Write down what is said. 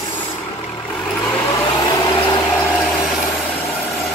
(no speech)